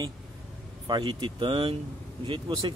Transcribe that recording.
Faz de titânio, do jeito que você